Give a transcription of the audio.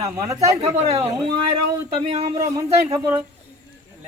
મને ચાઈને ખબર હોય, હું આ રહું, તમે આમ રહો, મને ચાઈને ખબર હોય.